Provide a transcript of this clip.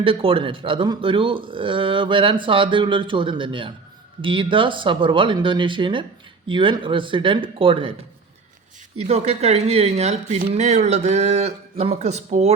Coordinator. അതും ഒരു വരാൻ സാധ്യതയുള്ളൊരു ചോദ്യം തന്നെയാണ്. Geetha Sabharwal Indonesian UN resident coordinator. ഇതൊക്കെ കഴിഞ്ഞു കഴിഞ്ഞാൽ പിന്നെയുള്ളത് നമുക്ക്.